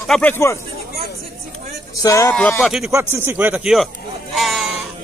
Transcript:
Tá preço quanto? 450. Certo, a partir de 450 aqui, ó.